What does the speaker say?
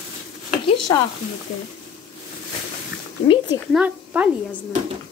Такие шахматы. Иметь их полезно.